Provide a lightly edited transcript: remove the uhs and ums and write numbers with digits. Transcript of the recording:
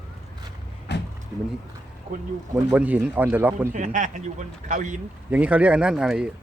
อยู่บนหิน คุณอยู่ บนหิน on the rock บนหิน อยู่บนเขาหิน อย่างนี้เขาเรียกอันนั้นอะไร